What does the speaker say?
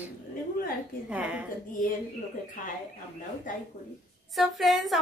এগুলো আর কি ঠাকুরকে দিয়ে লোকে খায়, আমরাও তাই করি। So friends.